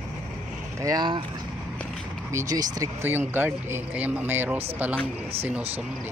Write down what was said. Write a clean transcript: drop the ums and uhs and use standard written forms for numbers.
Kaya medyo stricto yung guard eh. Kaya may rules pa lang sinusunod eh.